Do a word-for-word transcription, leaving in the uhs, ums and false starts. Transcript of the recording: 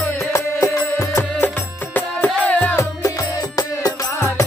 যারে আমি একেবারে।